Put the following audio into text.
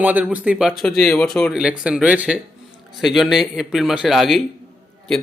তোমাদের বুঝতেই পারছো যে এবছর ইলেকশন রয়েছে, সেই জন্যে এপ্রিল মাসের আগেই কিন্তু।